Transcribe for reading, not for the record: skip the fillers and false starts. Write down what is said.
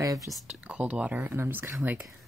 I have just cold water and I'm just gonna like